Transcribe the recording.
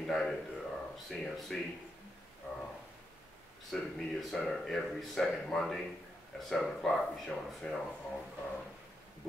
Night at the CMC, Civic Media Center, every second Monday at 7 o'clock. We showing a film on.